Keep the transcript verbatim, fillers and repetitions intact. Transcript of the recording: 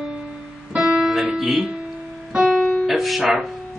and then E, F sharp,